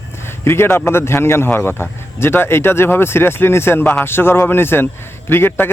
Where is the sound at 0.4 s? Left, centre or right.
Left.